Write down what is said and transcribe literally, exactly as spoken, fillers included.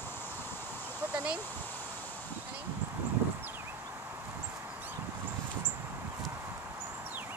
You put the name? The name?